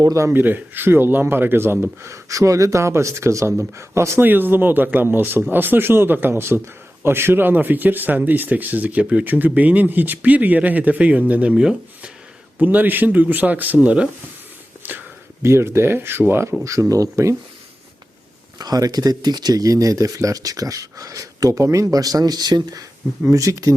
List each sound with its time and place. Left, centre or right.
0.0 s speech: right
0.3 s speech: right
2.1 s speech: right; by 12.1 s centre
12.5 s speech: right
14.8 s a sound: right
15.4 s speech: right
16.9 s speech: right
18.6 s speech: right
23.3 s speech: right